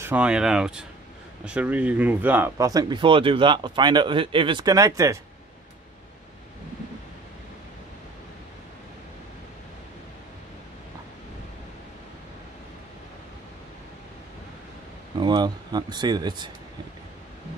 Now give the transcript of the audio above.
Try it out. I should really remove that, but I think before I do that, I'll find out if it's connected. Oh well, I can see that it's